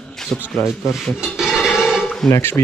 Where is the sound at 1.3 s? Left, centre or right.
Centre.